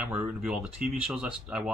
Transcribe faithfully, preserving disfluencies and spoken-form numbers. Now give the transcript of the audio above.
Where I review all the T V shows I, I watch.